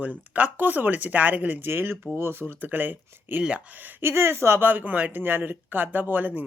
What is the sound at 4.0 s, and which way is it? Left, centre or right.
A man's voice, right.